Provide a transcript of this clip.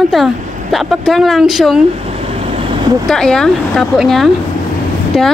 Tak pegang langsung buka ya kapuknya.